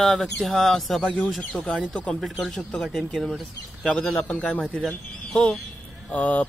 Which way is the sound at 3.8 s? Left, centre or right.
Left.